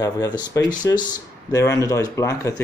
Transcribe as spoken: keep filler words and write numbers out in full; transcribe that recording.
We have the spacers. They're anodized black, I think.